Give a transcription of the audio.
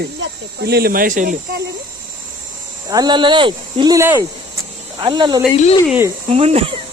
ಇಲ್ಲಿ ಇಲ್ಲಿ ಮಹೇಶ ಇಲ್ಲಿ. ಅಲ್ಲಲ್ಲ, ಇಲ್ಲಿ ಲೇ, ಅಲ್ಲಲ್ಲ, ಇಲ್ಲಿ ಮುಂದೆ.